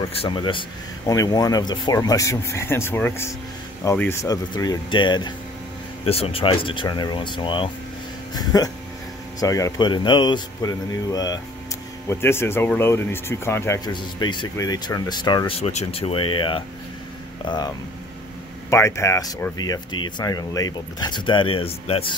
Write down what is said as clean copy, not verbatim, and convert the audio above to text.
Some of this. Only one of the four mushroom fans works. All these other three are dead. This one tries to turn every once in a while. So I got to put in those, put in the new, what this is, overload, and these two contactors is basically they turn the starter switch into a bypass or VFD. It's not even labeled, but that's what that is. That's